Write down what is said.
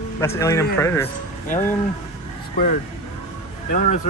That's Alien and Predator. Alien squared. Alien.